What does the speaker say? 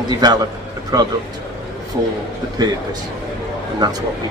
Develop a product for the purpose, and that's what we